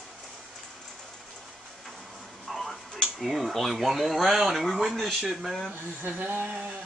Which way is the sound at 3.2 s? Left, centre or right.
Centre.